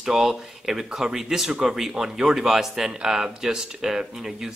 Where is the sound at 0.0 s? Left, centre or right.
Centre.